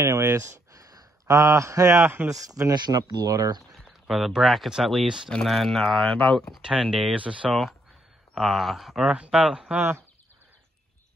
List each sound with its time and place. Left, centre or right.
0.0 s speech: right
2.7 s speech: right
4.1 s speech: centre
6.6 s speech: centre
8.4 s speech: centre
9.8 s speech: right